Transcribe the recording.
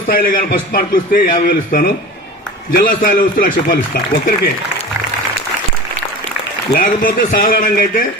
స్థాయిలో కానీ ఫస్ట్ మార్కులు వస్తే 50,000 ఇస్తాను. జిల్లా స్థాయిలో వస్తే 1,00,000 రూపాయలు ఇస్తాను ఒక్కరికే. లేకపోతే సాధారణంగా అయితే.